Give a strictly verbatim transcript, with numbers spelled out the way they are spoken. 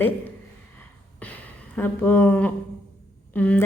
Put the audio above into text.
അപ്പോൾ.